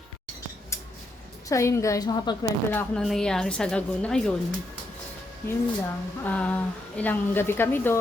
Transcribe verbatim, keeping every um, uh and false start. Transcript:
So, ayun guys, makapagkwento na ako ng nangyayari sa Laguna. Ayun. Yun lang. Ah, ilang gabi kami doon.